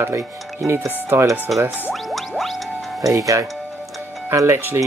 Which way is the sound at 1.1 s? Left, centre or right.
Right.